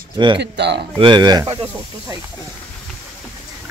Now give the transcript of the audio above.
왜? 좋겠다. 왜? 빠져서 옷도 사 입고.